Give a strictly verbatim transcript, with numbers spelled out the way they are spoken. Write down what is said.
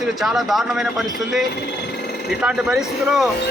చాలా దారుణమైన పరిస్థితి. ఇట్లాంటి పరిస్థితుల్లో.